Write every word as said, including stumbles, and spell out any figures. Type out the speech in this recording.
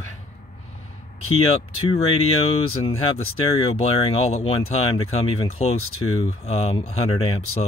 key up two radios and have the stereo blaring all at one time to come even close to um, a hundred amps. So.